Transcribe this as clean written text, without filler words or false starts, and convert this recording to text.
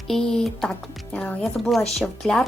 І так, я забула, що в кляр.